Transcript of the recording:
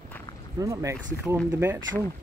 No, not Mexico, the metro.